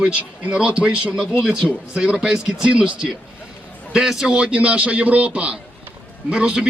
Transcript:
І народ вийшов на вулицю за європейські цінності. Де сьогодні наша Європа? Ми розуміємо.